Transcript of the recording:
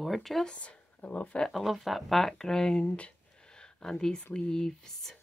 Gorgeous. I love it. I love that background and these leaves.